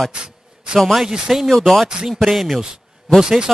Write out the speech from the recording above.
São mais de 100 mil DOTs em prêmios. Vocês só